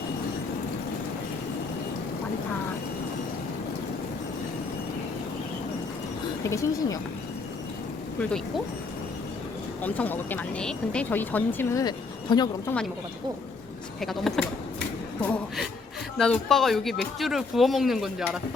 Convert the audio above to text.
많다. 되게 싱싱해요. 굴도 있고 엄청 먹을 게 많네. 근데 저희 점심을 저녁을 엄청 많이 먹어가지고 배가 너무 불러요. 난 오빠가 여기 맥주를 부어 먹는 건 줄 알았어.